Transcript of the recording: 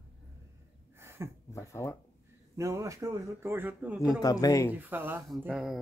Vai falar? Não, eu acho que hoje eu não tô Não tá bem? De falar. Não tem? Ah.